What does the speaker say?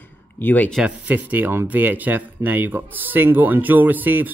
UHF 50 on VHF. Now you've got single and dual receive.